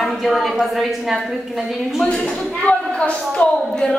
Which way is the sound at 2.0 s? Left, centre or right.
Centre.